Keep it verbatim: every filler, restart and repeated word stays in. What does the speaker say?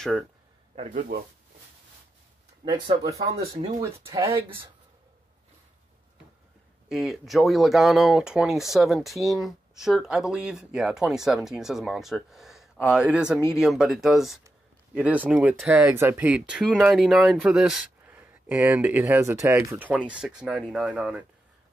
Shirt at a Goodwill. Next up, I found this new with tags. A Joey Logano twenty seventeen shirt, I believe. Yeah, twenty seventeen. It says Monster. Uh, it is a medium, but it does, it is new with tags. I paid two ninety-nine for this, and it has a tag for twenty-six ninety-nine on it.